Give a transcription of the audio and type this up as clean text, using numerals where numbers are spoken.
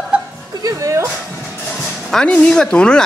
그게 왜요? 아니, 네가 돈을.